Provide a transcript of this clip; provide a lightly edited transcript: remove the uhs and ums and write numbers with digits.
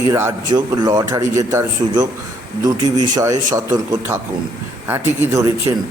Rajyoga, lottery জেতার সুযোগ, দুটি বিষয়ে সতর্ক থাকুন। হ্যাঁ, ঠিকই ধরেছেন।